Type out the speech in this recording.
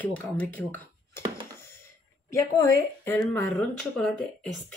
equivocado, me he equivocado. Voy a coger el marrón chocolate este.